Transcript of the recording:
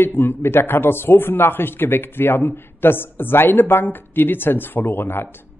Mit der Katastrophennachricht geweckt werden, dass seine Bank die Lizenz verloren hat.